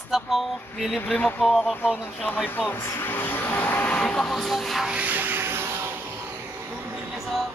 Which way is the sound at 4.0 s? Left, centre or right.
Centre.